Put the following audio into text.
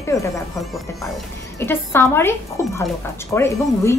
ওটা ব্যবহার করতে পারো। এটা সামারে খুব ভালো কাজ করে এবং।